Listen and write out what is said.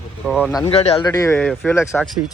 So ನನ್ನ ಗಾಡಿ already fuel ಹಾಕ್ಸಿ.